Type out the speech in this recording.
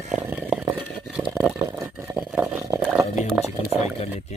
अभी हम chicken fry कर लेते हैं।